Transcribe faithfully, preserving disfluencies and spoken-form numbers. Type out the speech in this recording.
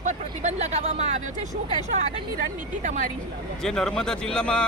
પર પ્રતિબંધ લગાવવામાં આવ્યો છે, શું કહેશો, આગળની રણનીતિ તમારી? જે નર્મદા જિલ્લામાં.